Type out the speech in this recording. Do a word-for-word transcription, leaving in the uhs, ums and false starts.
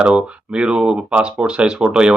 మీరు passport size photo.